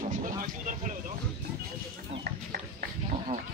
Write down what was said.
हाँ।